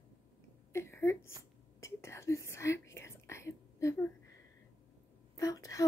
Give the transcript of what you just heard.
It hurts deep down inside because I have never felt how